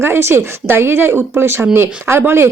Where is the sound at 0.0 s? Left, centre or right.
Right.